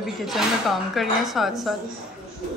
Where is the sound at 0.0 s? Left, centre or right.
Centre.